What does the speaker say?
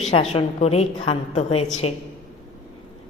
শাসন করেই ক্ষান্ত হয়েছে।